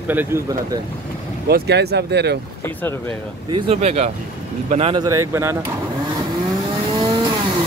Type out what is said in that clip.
पहले जूस बनाते हैं। बॉस क्या हिसाब दे रहे हो? 30 रुपये का। 30 रुपये का? बनाना ज़रा एक बनाना।